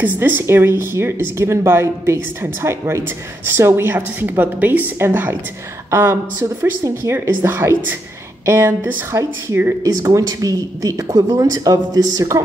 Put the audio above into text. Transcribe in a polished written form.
Because this area here is given by base times height, right? So we have to think about the base and the height. So the first thing here is the height, and this height here is going to be the equivalent of this